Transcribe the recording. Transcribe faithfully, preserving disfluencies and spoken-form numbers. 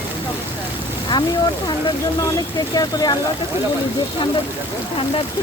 সমস্যা। আমি ওর ঠান্ডার জন্য অনেক টেক কেয়ার করি, আল্লাহর কাছে বলি যে ঠান্ডা ঠান্ডার।